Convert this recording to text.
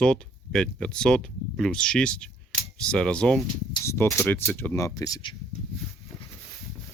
5500 плюс 6, все разом 131 тисяча.